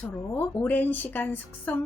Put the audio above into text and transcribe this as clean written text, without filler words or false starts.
로 오랜 시간 숙성.